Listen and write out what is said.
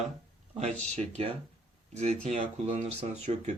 Ayçiçek yağı. Zeytinyağı kullanırsanız çok kötü.